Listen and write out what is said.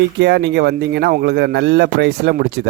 நீங்கள் வந்தீங்கன்னா உங்களுக்கு நல்ல ப்ரைஸில் முடிச்சு.